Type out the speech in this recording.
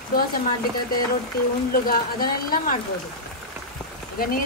ದೋಸೆ ಮಾಡಲಿಕ್ಕೆ, ರೊಟ್ಟಿ, ಉಂಡ್ಲುಗ ಅದನ್ನೆಲ್ಲ ಮಾಡ್ಬೋದು. ಈಗ ನೀರು.